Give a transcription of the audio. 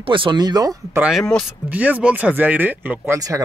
De sonido, traemos 10 bolsas de aire, lo cual se agradece.